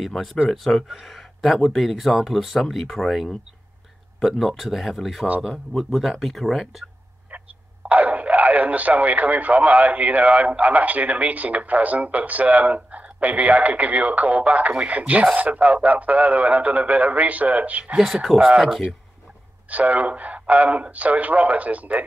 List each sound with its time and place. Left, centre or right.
0.0 s speech: centre
7.9 s speech: right
17.9 s speech: centre
19.7 s speech: right